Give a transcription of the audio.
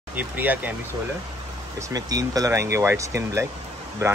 ये प्रिया कैमिसोल है, इसमें 3 कलर आएंगे, white skin black.